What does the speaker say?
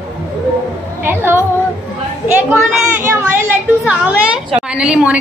Hello, ये कौन है? ये हमारे लड्डू साहब है। फाइनली।